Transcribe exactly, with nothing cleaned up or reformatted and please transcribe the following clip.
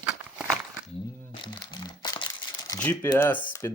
G P S.